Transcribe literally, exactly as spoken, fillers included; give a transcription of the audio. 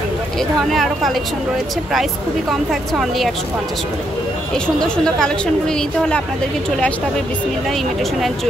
এই ধরনের আরও কালেকশন রয়েছে, প্রাইস খুবই কম থাকছে, অনলি একশো পঞ্চাশ করে। এই সুন্দর সুন্দর কালেকশনগুলি নিতে হলে আপনাদেরকে চলে আসতে হবে বিসমিল্লাহ ইমিটেশন অ্যান্ড।